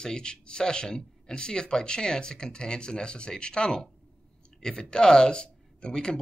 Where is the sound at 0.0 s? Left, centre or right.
Centre.